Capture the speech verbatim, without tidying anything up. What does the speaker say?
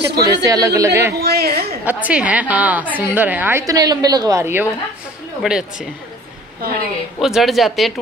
थोड़े से अलग अलग है, अच्छे हैं, हाँ सुंदर है। हाँ इतने लंबे लगवा रही है वो, बड़े अच्छे हैं। वो झड़ जाते हैं।